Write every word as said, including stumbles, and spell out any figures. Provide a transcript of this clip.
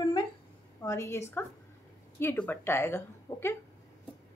में, और ये इसका ये दुपट्टा आएगा। ओके।